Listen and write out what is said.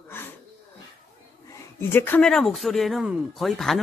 이제 카메라 목소리에는 거의 반응.